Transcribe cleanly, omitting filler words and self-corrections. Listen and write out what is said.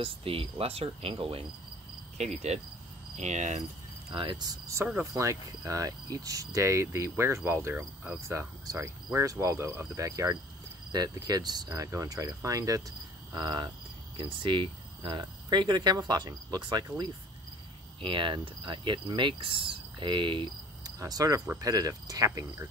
Is the lesser anglewing katydid, and it's sort of like each day the Where's Waldo of the Where's Waldo of the backyard that the kids go and try to find it. You can see very good at camouflaging. Looks like a leaf, and it makes a sort of repetitive tapping or